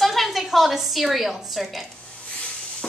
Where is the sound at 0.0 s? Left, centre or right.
Centre.